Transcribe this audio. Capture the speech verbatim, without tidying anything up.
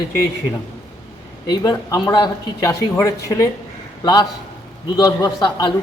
চেয়েছিলাম। এইবার আমরা হচ্ছি চাষি ঘরের ছেলে, প্লাস দু দশ বস্তা আলু।